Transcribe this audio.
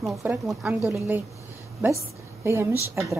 وفراخ والحمد لله، بس هي مش قادرة.